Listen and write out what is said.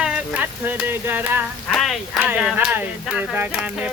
পাথর গড়া। High high high, যে বাগানে।